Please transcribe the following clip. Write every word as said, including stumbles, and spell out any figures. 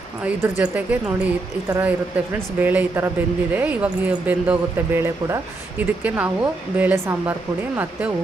ಇದ್ರ ಜೊತೆಗೆ ನೋಡಿ, ಈ ಥರ ಇರುತ್ತೆ ಫ್ರೆಂಡ್ಸ್. ಬೇಳೆ ಈ ಥರ ಬೆಂದಿದೆ. ಇವಾಗ ಬೆಂದೋಗುತ್ತೆ ಬೇಳೆ ಕೂಡ. ಇದಕ್ಕೆ ನಾವು ಬೇಳೆ ಸಾಂಬಾರು ಪುಡಿ ಮತ್ತು.